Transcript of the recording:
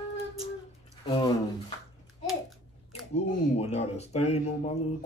Ooh, another stain on my little.